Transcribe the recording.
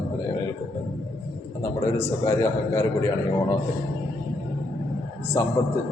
മലയാളികൾക്കുണ്ട്. അത് നമ്മുടെ ഒരു സ്വകാര്യ അഹങ്കാരം കൂടിയാണ് ഈ ഓണമൊക്കെ. സമ്പത്ത്.